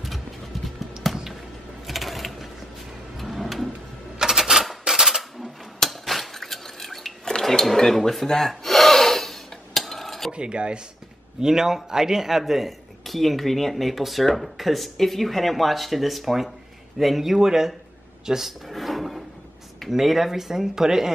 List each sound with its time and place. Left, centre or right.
1.0 s a sound: centre
1.9 s sewing machine: centre
3.2 s a sound: centre
4.2 s coin: centre
4.8 s a sound: centre
5.8 s dishes: centre
7.2 s speech: centre
8.3 s gasp: centre
10.3 s dishes: right
11.4 s speech: centre
18.7 s drawer open or close: centre
19.9 s speech: centre